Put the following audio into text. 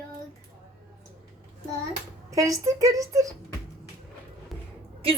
Karıştır karıştır.